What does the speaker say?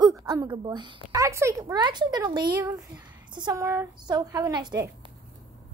Ooh, I'm a good boy. We're actually gonna leave to somewhere, so have a nice day.